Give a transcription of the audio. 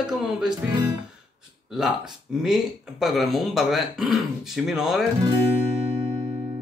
Come un vestito. La, Mi, poi avremo un barré, Si minore.